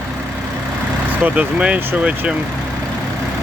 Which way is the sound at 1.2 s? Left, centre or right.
Centre.